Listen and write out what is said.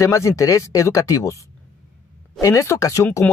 Temas de interés educativos. En esta ocasión, como